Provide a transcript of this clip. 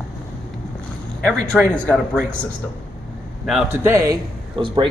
Every train has got a brake system. Now today, those brake